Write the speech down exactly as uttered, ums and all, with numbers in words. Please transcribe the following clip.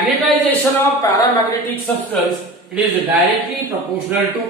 Magnetization of paramagnetic substance, it is directly proportional to.